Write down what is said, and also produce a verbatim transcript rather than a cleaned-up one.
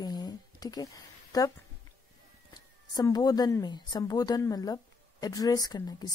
हैं, ठीक है, तब संबोधन में, संबोधन मतलब एड्रेस करना किसी।